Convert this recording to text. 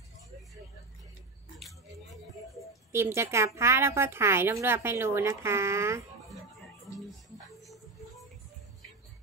ติมจะกลับพระแล้วก็ถ่ายรอบๆให้ดูนะคะ